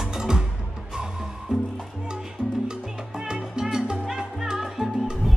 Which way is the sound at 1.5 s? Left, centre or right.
Centre.